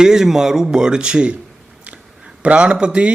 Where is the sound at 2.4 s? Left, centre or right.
Right.